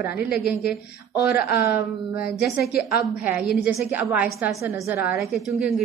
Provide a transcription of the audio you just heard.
आने लगेंगे। और जैसे कि अब है, यानी जैसे कि अब आहिस्ता आहिस्ता नज़र आ रहा है कि चूंकि।